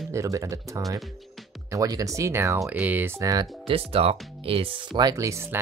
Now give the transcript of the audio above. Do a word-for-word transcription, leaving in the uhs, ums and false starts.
A little bit at a time. And what you can see now is that this dock is slightly slanted.